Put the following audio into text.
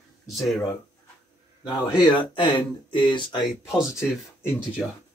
0. Now here n is a positive integer.